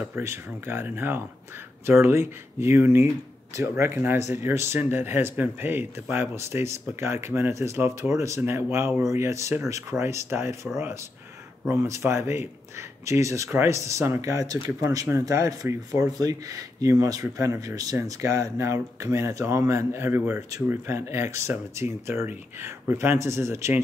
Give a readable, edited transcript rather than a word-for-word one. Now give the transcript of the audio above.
Separation from God in hell. Thirdly, you need to recognize that your sin debt has been paid. The Bible states, but God commendeth his love toward us, in that while we were yet sinners, Christ died for us. Romans 5:8. Jesus Christ, the Son of God, took your punishment and died for you. Fourthly, you must repent of your sins. God now commandeth all men everywhere to repent. Acts 17:30. Repentance is a change